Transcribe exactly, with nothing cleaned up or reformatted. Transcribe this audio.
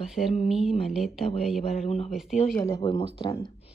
Hacer mi maleta, voy a llevar algunos vestidos, ya les voy mostrando.